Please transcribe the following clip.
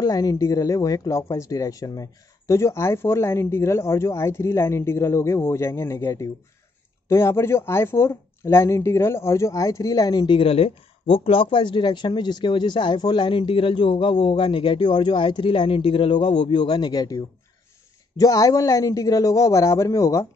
Line integral है वो है क्लॉकवाइज डायरेक्शन में, तो जो I4 line integral और जो I3 line integral हो गए वो हो जाएंगे नेगेटिव। तो यहाँ पर जो I4 line integral और जो I3 line integral है वो क्लॉकवाइज डायरेक्शन में, जिसके वजह से I4 line integral जो होगा वो होगा नेगेटिव और जो I3 line integral होगा वो भी होगा नेगेटिव। जो I1 line integral होगा वो बराबर में होगा।